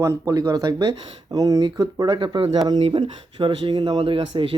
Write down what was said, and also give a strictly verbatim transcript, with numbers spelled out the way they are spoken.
One poly করা থাকবে এবং নিখুঁত প্রোডাক্ট। আপনারা যারা নেবেন, সরাসরি কিন্তু আমাদের কাছে এসে।